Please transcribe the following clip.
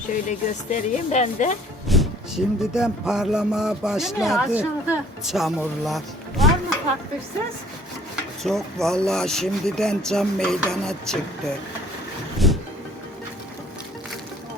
Şöyle göstereyim ben de. Şimdiden parlamaya Değil mi? başladı Açıldı. çamurlar. Var mı takdirsiz? Çok vallahi şimdiden cam meydana çıktı.